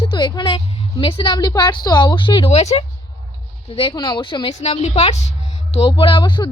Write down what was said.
তো এখানে মেশিনাবলি পার্টস তো অবশ্যই রয়েছে। তো দেখুন অবশ্য মেশিনাবলি পার্টস। তো ওপরে অবশ্য।